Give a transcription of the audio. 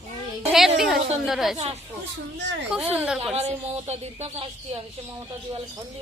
Heavy সুন্দর হয়েছে, খুব সুন্দর করেছে। মমতা দির কাছে আসতে হবে, সে মমতা দি বলে।